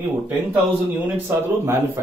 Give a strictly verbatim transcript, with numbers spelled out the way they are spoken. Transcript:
ನೀವು ten thousand units ಆದ್ರೂ manufacture.